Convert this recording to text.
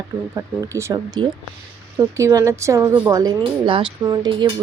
Cartoon ফাটুন কী সব দিয়ে। তো কী বানাচ্ছে আমাকে বলেনি, লাস্ট মোমেন্টে গিয়ে।